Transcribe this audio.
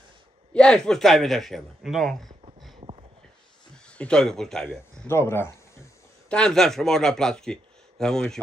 Ja już postawię też się. No. I tobie postawię. Dobra. Tam zawsze można placki zamówić.